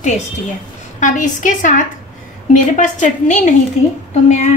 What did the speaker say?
Tasty है। अब इसके साथ मेरे पास चटनी नहीं थी तो मैं